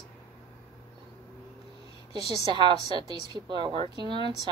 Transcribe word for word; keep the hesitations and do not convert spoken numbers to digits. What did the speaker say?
There's just a house that these people are working on, so.